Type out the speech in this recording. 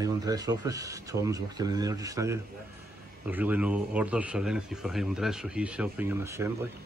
Highland Dress office. Tom's working in there just now. There's really no orders or anything for Highland Dress, so he's helping in assembly.